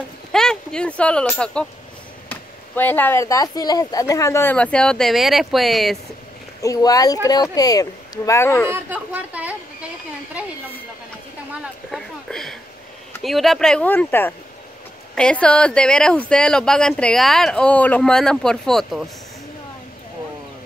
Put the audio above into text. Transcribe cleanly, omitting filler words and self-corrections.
Y un solo lo sacó. Pues la verdad sí les están dejando demasiados deberes, pues igual creo que van a dar dos cuartas, porque ellos tienen tres y lo que necesitan más la cuarta. Y una pregunta, ¿esos deberes ustedes los van a entregar o los mandan por fotos?